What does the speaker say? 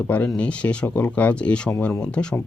পারেননি সে সকল কাজ এই সময়ের মধ্যে।